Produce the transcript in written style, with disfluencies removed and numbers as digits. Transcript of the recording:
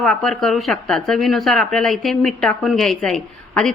वापर करू शकता. चवीनुसार आपल्याला इथे मीठ टाकून घ्यायचं आहे. आधी.